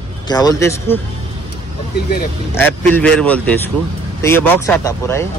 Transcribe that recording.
क्या बोलते हैं इसको? एप्पल बेर, एप्पल बेर बोलते हैं इसको। तो ये बॉक्स आता पूरा ये?